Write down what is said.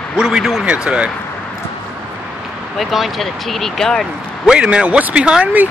What are we doing here today? We're going to the TD Garden. Wait a minute, what's behind me?